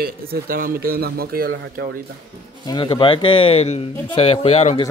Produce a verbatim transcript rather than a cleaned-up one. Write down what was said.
Se estaban metiendo unas moscas y yo las saqué ahorita. Lo que pasa es que se descuidaron quizás.